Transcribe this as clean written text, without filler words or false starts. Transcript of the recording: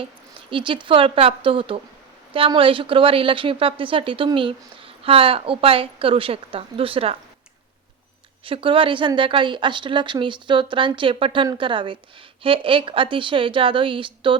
इच्छित फळ प्राप्त होतो. त्यामुळे शुक्रवारी लक्ष्मी प्राप्तीसाठी तुम्ही हा उपाय करू शकता. दुसरा, शुक्रवारी संध्याकाळी अष्टलक्ष्मी स्तोत्रांचे पठण करावेत. हे एक अतिशय जादुई स्तोत्र.